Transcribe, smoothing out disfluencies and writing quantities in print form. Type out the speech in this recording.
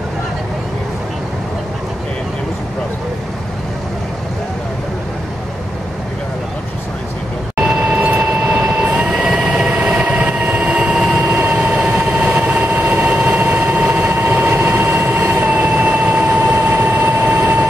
And it was impressive. They got a bunch of signs saying don't.